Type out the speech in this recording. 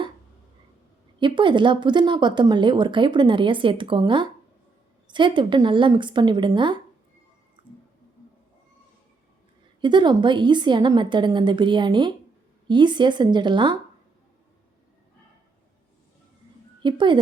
இப்போ இதில் புதினா கொத்தமல்லி ஒரு கைப்பிடி நிறைய சேர்த்துக்கோங்க. சேர்த்து விட்டு நல்லா மிக்ஸ் பண்ணி விடுங்க. இது ரொம்ப ஈஸியான மெத்தடுங்க. இந்த பிரியாணி ஈஸியாக செஞ்சிடலாம். இப்போ இதில்